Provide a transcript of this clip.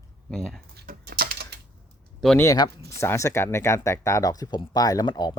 นี่ ตัวนี้ครับสารสกัดในการแตกตาดอกที่ผมป้ายแล้วมันออก